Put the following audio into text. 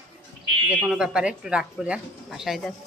যে কোনো ব্যাপারে একটু রাগ করে বাসায় যাচ্ছে।